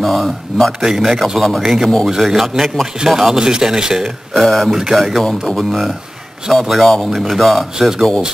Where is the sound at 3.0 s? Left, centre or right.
Right.